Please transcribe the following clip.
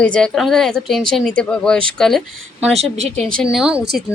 হয়ে যায়, কারণ তারা এত টেনশন নিতে বয়সকালে মানুষের বেশি টেনশন নেওয়া উচিত না।